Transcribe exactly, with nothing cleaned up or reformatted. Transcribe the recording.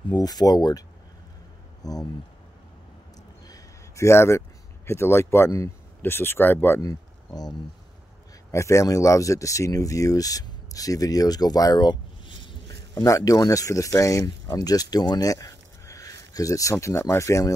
Move forward. Um, if you haven't, hit the like button, the subscribe button. Um, my family loves it to see new views, see videos go viral. I'm not doing this for the fame. I'm just doing it 'cause it's something that my family